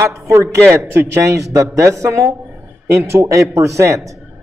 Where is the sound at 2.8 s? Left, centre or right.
Right.